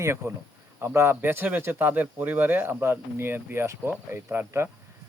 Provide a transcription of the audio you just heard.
এখনো। আমরা বেছে বেছে তাদের পরিবারে আমরা নিয়ে দিয়ে আসবো এই ত্রাণটা।